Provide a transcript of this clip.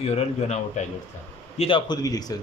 Ural जो है ना वो टाइलर था। ये तो आप खुद भी लिख सकते।